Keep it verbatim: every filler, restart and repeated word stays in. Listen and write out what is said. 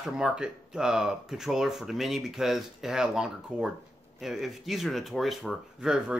Aftermarket uh, controller for the Mini because it had a longer cord. If these are notorious for very, very